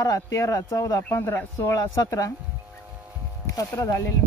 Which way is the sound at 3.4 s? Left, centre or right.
Left.